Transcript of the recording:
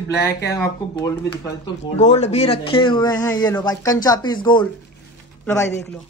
Black है, आपको gold भी दिखा देता हूँ, गोल्ड भी रखे हुए हैं। ये लो भाई कंचा पीस गोल्ड, लो भाई देख लो।